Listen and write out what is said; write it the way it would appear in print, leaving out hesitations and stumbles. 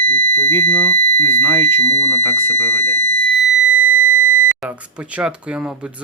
Відповідно, не знаю, чому вона так себе веде. Так, спочатку я, мабуть,